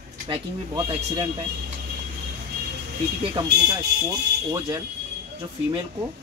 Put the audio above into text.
Packing भी बहुत excellent है। TTK company का स्कोर ओ जेल, जो फीमेल को।